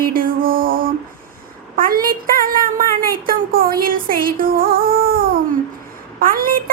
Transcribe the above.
விடுவோம். பள்ளித்தலம் அனைத்தும் கோயில் செய்குவோம். பள்ளி.